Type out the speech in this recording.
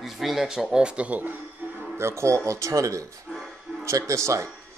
These V-necks are off the hook. They're called Alternative. Check their site.